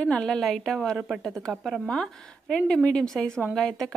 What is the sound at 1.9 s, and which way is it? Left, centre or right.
A woman's voice, centre.